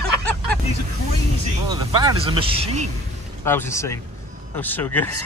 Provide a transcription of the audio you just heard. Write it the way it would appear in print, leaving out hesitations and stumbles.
These are crazy. Oh, the van is a machine. That was insane. That was so good.